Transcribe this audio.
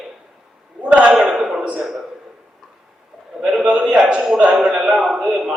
ஊடகங்களுக்கு கொண்டு சேர்ப்பது. பெரும்பகுதி அச்சு ஊடகங்கள் எல்லாம் வந்து.